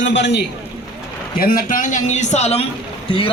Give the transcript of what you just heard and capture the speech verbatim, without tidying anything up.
പറഞ്ഞ്. എന്നിട്ടാണ് ഞങ്ങൾ ഈ സ്ഥലം തീര.